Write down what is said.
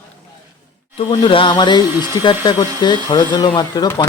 তো বন্ধুরা, আমার এই স্টিকারটা করতে খরচ হলো মাত্র।